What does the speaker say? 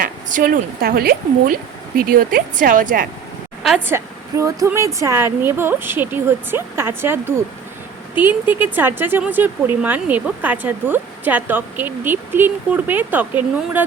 চলুন তাহলে মূল ভিডিওতে যাওয়া যাক। আচ্ছা, প্রথমে যা নেব সেটি হচ্ছে কাঁচা দুধ। 3 থেকে 4 চা চামচের পরিমাণ নেব কাঁচা দুধ, যা ত্বককে ডিপ ক্লিন করবে, ত্বকের নোংরা।